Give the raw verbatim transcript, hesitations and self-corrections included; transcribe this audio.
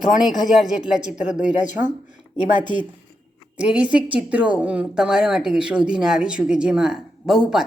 ત્રણેક હજાર જેટલા ચિત્રો દોર્યા છે. એમાંથી ત્રેવીસેક ચિત્રો હું તમારા માટે શોધીને આવી છું કે જેમાં બહુ.